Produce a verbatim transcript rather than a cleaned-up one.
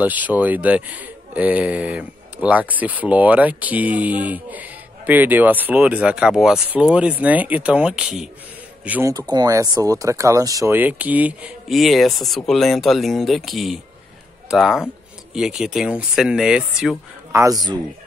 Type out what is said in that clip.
Calanchoe é, laxiflora, que perdeu as flores, acabou as flores, né? E estão aqui, junto com essa outra calanchoe aqui e essa suculenta linda aqui, tá? E aqui tem um senécio azul.